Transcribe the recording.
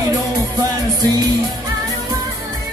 Old fantasy.